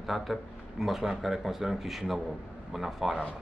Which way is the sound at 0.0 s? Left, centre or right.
Centre.